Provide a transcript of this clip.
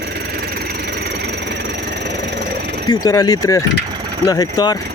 1,5 літри на гектар.